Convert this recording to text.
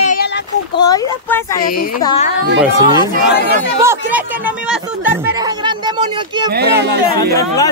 Ella la cucó y después se asustó. Pues sí. ¿Vos crees que no me iba a asustar ver ese gran demonio aquí enfrente?